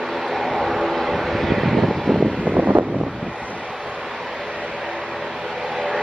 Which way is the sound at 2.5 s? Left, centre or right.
Right.